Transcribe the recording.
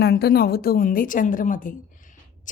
అంటూ నవ్వుతూ ఉంది చంద్రమతి.